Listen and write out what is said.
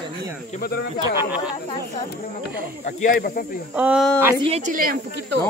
¿Quién va a traer una cuchara? Aquí hay bastante. Ay. Así échele un poquito.